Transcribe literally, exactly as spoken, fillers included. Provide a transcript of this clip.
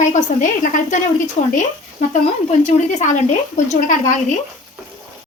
పైకి వస్తుంది. ఇట్లా కలుపుతూనే ఉడికించుకోండి మొత్తము. ఇంకొంచెం ఉడికితే చాలండి, కొంచెం ఉడకాలి బాగా ఇది.